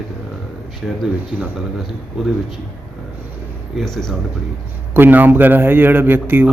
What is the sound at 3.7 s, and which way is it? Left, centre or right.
Speech, centre.